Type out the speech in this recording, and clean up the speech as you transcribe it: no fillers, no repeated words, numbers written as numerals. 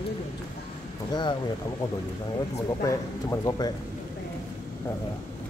Aja 2 juta. Enggak, ya kamu kok 2 juta, enggak, cuma gope, cuma gope. Gope. Heeh.